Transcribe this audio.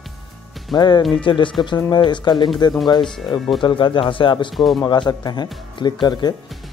मैं नीचे डिस्क्रिप्शन में इसका लिंक दे दूंगा इस बोतल का, जहां से आप इसको मंगा सकते हैं क्लिक करके।